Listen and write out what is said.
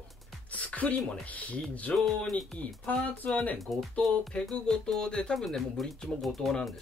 作りもね、非常にいい。パーツはね、5頭、ペグ5頭で、多分ね、もうブリッジも5頭なんで